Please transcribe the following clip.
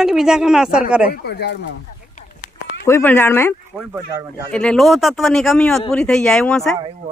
કે બીજા કેમાં અસર કરે? કોઈ પણ ઝાડમાં. કોઈ પણ ઝાડમાં એમ? કોઈ પણ ઝાડમાં ચાલે. એટલે લોહ તત્વની કમી હોય તો પૂરી થઈ જાય એવું હશે? હા, એવું.